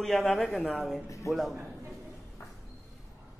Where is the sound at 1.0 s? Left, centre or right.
Left.